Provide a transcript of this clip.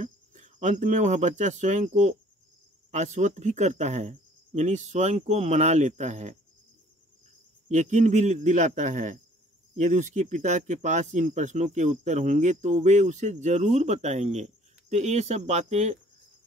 अंत में वह बच्चा स्वयं को आश्वस्त भी करता है, यानी स्वयं को मना लेता है, यकीन भी दिलाता है। यदि उसके पिता के पास इन प्रश्नों के उत्तर होंगे तो वे उसे ज़रूर बताएंगे। तो ये सब बातें।